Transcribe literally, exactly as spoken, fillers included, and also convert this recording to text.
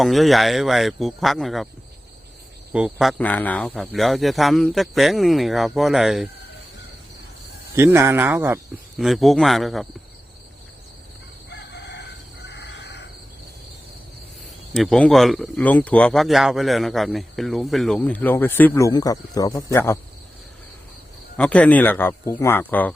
องใหญ่ๆไว้ปลูกผักนะครับ ปลูกผักหนาหนาวครับเดี๋ยวจะทำจักแปลงหนึ่งนี่ครับเพราะอะไร กินหนาหนาวครับ ไม่ปลูกมากแล้วครับ นี่ผมก็ลงถั่วฟักยาวไปแล้วนะครับ นี่เป็นหลุมเป็นหลุมนี่ลงไปซิบหลุมครับถั่วฟักยาว เอาแค่นี้แหละครับปลูกมากก็